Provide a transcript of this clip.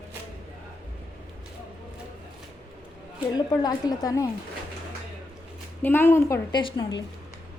ಎಳ್ಳು ಪಳ್ಳು ಹಾಕಿಲ್ಲ ತಾನೇ? ನಿಮ್ಮ ಮಾಮಗೊಂದು ಕೊಡು, ಟೇಸ್ಟ್ ನೋಡಲಿ.